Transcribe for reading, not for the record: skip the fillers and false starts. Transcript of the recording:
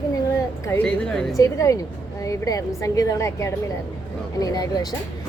ഞങ്ങൾ ചെയ്ത് കഴിഞ്ഞു. ഇവിടെയായിരുന്നു, സംഗീത അക്കാഡമിയിലായിരുന്നു അതിന്റെ ഇനാഗുറേഷൻ.